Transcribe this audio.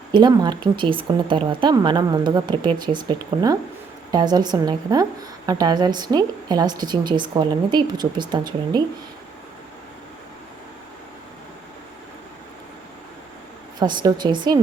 ఇలా మార్కింగ్ చేసుకున్న తర్వాత మనం ముందుగా ప్రిపేర్ చేసి పెట్టుకున్న టాజల్స్ ఉన్నాయి కదా, ఆ టాజల్స్ని ఎలా స్టిచ్చింగ్ చేసుకోవాలనేది ఇప్పుడు చూపిస్తాను చూడండి. ఫస్ట్ వచ్చేసి